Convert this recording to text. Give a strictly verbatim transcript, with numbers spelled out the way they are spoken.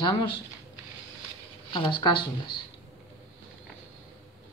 Pasamos a las cápsulas.